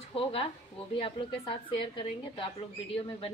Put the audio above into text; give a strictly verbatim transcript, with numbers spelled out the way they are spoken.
होगा वो भी आप लोग के साथ शेयर करेंगे, तो आप लोग वीडियो में बने।